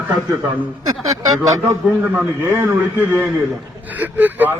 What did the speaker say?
ತಾನು. ಇದು ಅಂತ ಗುಂಗ್ ನನಗೇನು ಉಳಿಕಿದೇನಿಲ್ಲ.